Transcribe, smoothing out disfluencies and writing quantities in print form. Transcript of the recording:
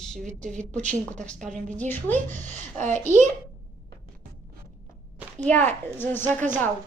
Від відпочинку, так скажемо, відійшли. І я заказав.